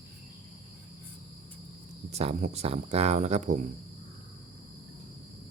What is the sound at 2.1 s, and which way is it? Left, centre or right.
Speech, right.